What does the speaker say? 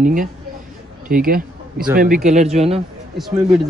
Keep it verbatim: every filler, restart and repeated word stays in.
है, ठीक है। इसमें भी कलर जो है ना, इसमें भी।